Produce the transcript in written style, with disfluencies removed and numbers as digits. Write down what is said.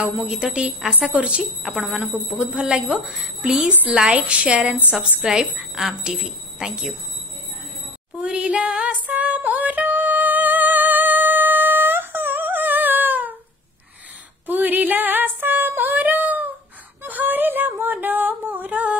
ଆଉ ମୋ ଗୀତଟି ଆଶା କରୁଛି ଆପଣମାନଙ୍କୁ ବହୁତ ଭଲ ଲାଗିବ। Please like, share and subscribe Aam TV. Thank you. ପୁରିଲା ଆଶା ମୋର, ପୁରିଲା ଆଶା ମୋର, ଭରିଲା ମନ ମୋର।